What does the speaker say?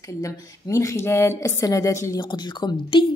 نتكلم من خلال السندات اللي قلت لكم.